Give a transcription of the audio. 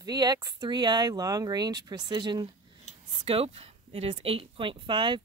VX3i long range precision scope. It is 8.5